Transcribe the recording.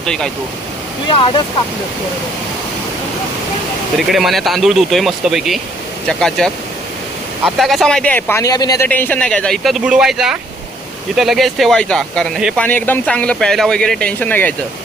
काय तू? तू या आडच कापलं बरोबर. तर इकडे मन्या तांदूळ धुतोय मस्तपैकी चकाचक. आता कसं माहिती आहे, पाणी बिण्याचं टेन्शन नाही घ्यायचा, इथंच बुडवायचा, इथं लगेच ठेवायचा, कारण हे पाणी एकदम चांगलं प्यायला वगैरे, टेन्शन नाही घ्यायचं.